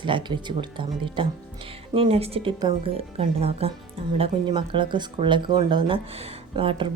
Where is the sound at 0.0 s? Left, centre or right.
Centre.